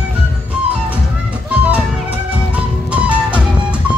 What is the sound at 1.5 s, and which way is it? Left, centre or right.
Music, centre.